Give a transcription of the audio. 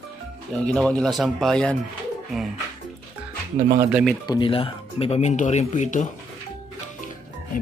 Yan, ginawa nila sampayan ng mga damit po nila. May paminto rin po ito. May